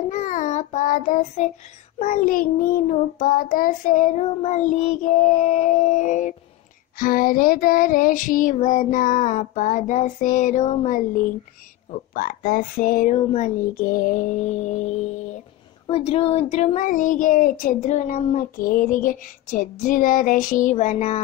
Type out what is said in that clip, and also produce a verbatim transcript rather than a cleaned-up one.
ಪಾದ ಸೇ ಮಲ್ಲಿಗೆ ನೀನು ಪಾದ ಸೇರು ಮಲ್ಲಿಗೆ. ಹರಿದರೆ ಶಿವನ ಪಾದ ಸೇರು ಮಲ್ಲಿಗೆ, ಪಾದ ಸೇರು ಮಲ್ಲಿಗೆ. ಉದ್ರು ಉದ್ರು ಮಲ್ಲಿಗೆ ಚೆದ್ರು ನಮ್ಮ ಕೇರಿಗೆ, ಚೆದ್ರಿದರೆ ಶಿವನ.